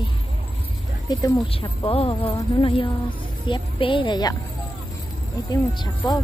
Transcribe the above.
Peb tuaj mus tshav pob, hnub no yog xiab peb lawm yom. Es peb mus tshav pob.